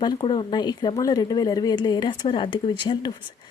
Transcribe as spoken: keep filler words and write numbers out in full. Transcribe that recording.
కూడా ఉన్నాయి. ఈ క్రమంలో రెండు వేల ఇరవై ఐదులో ఏ రాశి వారు ఆర్థిక విజయాలను